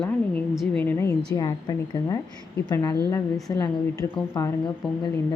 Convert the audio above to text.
நீங்கள் இஞ்சி வேணும்னா இஞ்சி ஆட் பண்ணிக்கோங்க. இப்போ நல்லா விசில் அங்கே விட்டுருக்கோம் பாருங்கள், பொங்கல் எந்த.